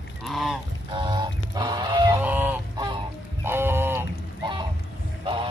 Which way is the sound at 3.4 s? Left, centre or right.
Centre.